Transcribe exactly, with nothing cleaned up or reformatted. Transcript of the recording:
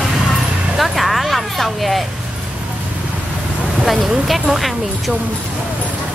Có cả lòng xào nghệ, là những các món ăn miền Trung.